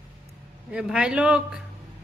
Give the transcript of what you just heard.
ए भाई लोग।